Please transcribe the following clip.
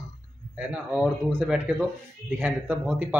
है ना। और दूर से बैठ के तो दिखाई नहीं देता, बहुत ही।